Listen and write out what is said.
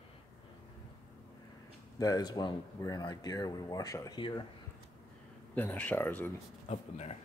That is when we're in our gear, we wash out here. Then the shower's up in there.